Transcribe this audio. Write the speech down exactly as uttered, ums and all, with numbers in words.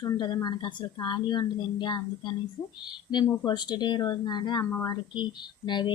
ఉంటుంది, మనకు అసలు ఖాళీ ఉండదండి. అందుకనేసి మేము ఫస్ట్ డే రోజు నాడే అమ్మవారికి నైవేద్యం.